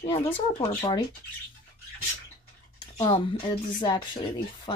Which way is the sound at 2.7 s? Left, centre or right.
Centre.